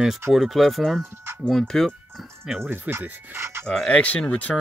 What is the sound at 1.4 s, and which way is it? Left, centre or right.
Speech, centre.